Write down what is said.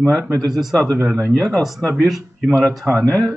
İmaret Medresesi adı verilen yer aslında bir imarethane.